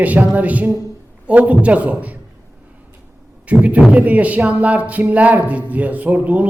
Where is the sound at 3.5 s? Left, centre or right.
Right.